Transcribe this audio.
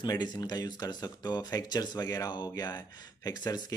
Medicine का use कर सकते हो। फ्रैक्चर्स वगैरह हो गया है, फ्रैक्चर्स के।